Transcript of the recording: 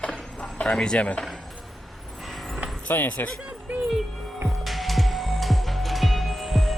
Tam idziemy. Co niesiesz?